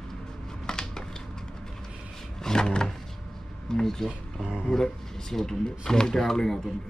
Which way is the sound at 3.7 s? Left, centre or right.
Centre.